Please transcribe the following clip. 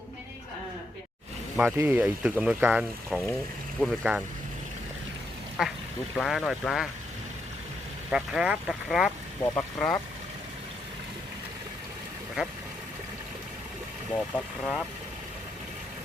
มาที่ไอ้ตึกอำนวยการของผู้อำนวยการ อ่ะดูปลาหน่อยปลา ปลาครับปลาครับบ่อปลาครับ นะครับ บ่อปลาครับ